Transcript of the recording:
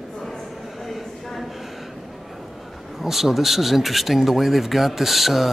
Also, this is interesting the way they've got this